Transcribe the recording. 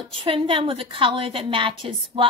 Trim them with a color that matches what